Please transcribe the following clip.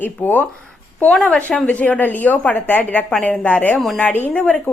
இப்போ போன வருஷம் விஜயோட லியோ படத்தை டிரெக்ட் பண்ணியிருந்தாரு. முன்னாடி இந்த ஒரு